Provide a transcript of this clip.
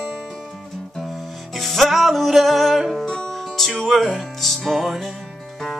He followed her to work this morning.